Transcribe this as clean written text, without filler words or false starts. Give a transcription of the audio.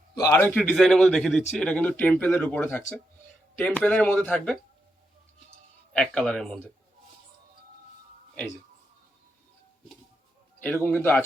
তো আরও একটি ডিজাইনের মধ্যে দেখিয়ে দিচ্ছি, এটা কিন্তু টেম্পেলের উপরে থাকছে, টেম্পেলের মধ্যে থাকবে এক কালারের মধ্যে। এই যে এরকম কিন্তু।